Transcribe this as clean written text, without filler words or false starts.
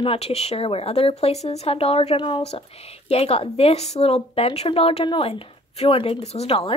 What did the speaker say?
I'm not too sure where other places have Dollar General. So yeah, I got this little bench from Dollar General, and if you're wondering, this was $1.